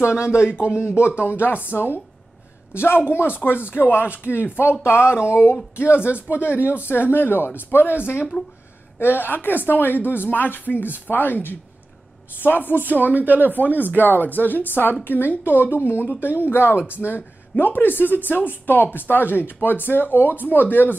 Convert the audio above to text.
Funcionando aí como um botão de ação. Já algumas coisas que eu acho que faltaram ou que às vezes poderiam ser melhores. Por exemplo, a questão aí do SmartThings Find só funciona em telefones Galaxy. A gente sabe que nem todo mundo tem um Galaxy, né? Não precisa de ser os tops, tá, gente? Pode ser outros modelos.